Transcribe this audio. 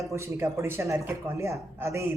பூசணிக்காய் பொடிசாக நறுக்கியிருக்கோம் இல்லையா, அதையும்.